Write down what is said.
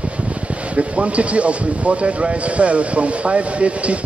The quantity of imported rice fell from 580.